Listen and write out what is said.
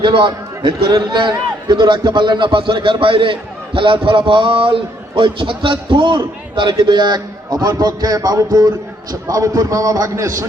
খেলোয়াড় হেড করে নিলেন, কিন্তু রাখতে পারলেন না পাঁচ রেখার বাইরে। খেলার ফলাফল ওই ছত্রাজিতপুর তারা কিন্তু 1, অপর পক্ষে বাবুপুর মামা ভাগ্নে।